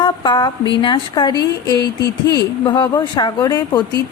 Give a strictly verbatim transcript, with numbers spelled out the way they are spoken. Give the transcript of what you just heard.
পাপ বিনাশকারী এই তিথি ভবসাগরে পতিত।